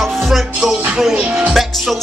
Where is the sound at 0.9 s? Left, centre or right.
Centre.